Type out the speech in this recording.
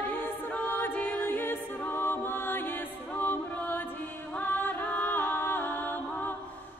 Фарес родил Есрома, Есром родил Арама.